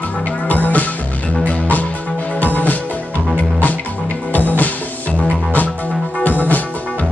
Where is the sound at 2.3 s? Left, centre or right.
Left.